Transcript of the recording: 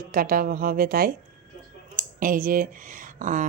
কাটা হবে তাই। এই যে।